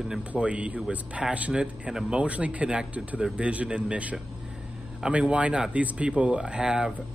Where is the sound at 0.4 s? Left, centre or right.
Right.